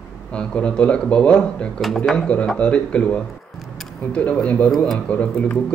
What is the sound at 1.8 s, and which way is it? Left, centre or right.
A man's voice, centre.